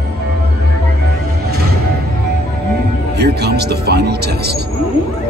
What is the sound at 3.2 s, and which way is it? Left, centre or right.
Speech, right.